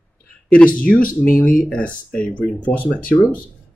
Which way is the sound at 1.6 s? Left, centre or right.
Left.